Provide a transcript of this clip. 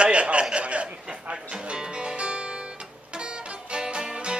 Stay at home, man. I can see it.